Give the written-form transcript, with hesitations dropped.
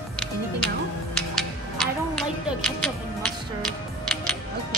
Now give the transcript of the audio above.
Anything else? I don't like the ketchup and mustard. Okay.